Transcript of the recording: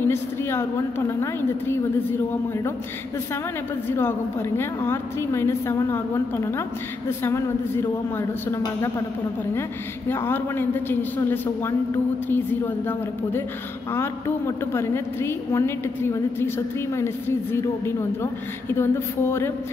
Minus 3 R1 பண்ணோன்னா இந்த 3 வந்து ஜீரோவாக மாறிடும். இந்த 7 எப்போ ஜீரோ ஆகும் பாருங்கள். R3 minus 7 R1 பண்ணோன்னா இந்த 7 வந்து ஜீரோவாக மாறிடும். ஸோ நம்ம அதுதான் பண்ண போகிறோம் பாருங்கள். இங்கே R1 எந்த சேஞ்சஸும் இல்லை. ஸோ 1 2 3 0 அதுதான் வரப்போகுது. R2 மட்டும் பாருங்கள், 3 1 8 3 வந்து 3. ஸோ 3 மைனஸ் 3 0 அப்படின்னு வந்துடும். இது வந்து 4.